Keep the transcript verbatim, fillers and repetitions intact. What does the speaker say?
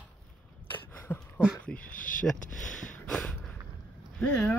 Holy shit. Yeah.